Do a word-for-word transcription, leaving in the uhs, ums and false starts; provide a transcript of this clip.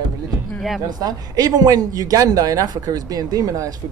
Religion. Yeah. Do you understand? Even when Uganda in Africa is being demonized for